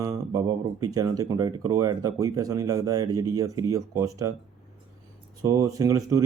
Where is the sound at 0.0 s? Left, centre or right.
Centre.